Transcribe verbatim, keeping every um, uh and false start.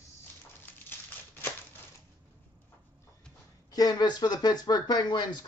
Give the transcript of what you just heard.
Canvas for the Pittsburgh Penguins,